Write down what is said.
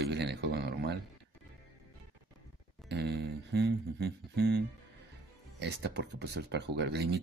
En el juego normal. Esta porque pues es para jugar. Limita.